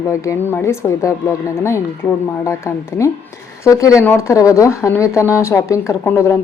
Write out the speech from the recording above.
Vlog end ಮಾಡಿ. So ಇದ ವ್ಲಾಗ್ನಾಗ include ಮಾಡಾಕಂತೀನಿ. So ಇಲ್ಲಿ ನೋಡ್ತಾ ಇರ್ಬೋದು, ಅನ್ವಿತನ ಶಾಪಿಂಗ್ ಕರ್ಕೊಂಡು ಹೋದ್ರಂತ.